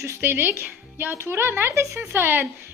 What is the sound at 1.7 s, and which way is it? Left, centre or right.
Speech, right.